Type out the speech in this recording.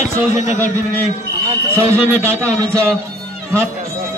सौजन्य गरिदिने सौजन्यदाता हुनुहुन्छ।